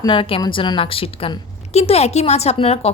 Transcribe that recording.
আপনারা কেমন যেন নাক সিটকান। কিন্তু একই মাছ আপনারা।